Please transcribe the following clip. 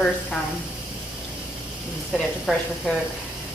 First time. You just set it to pressure cook.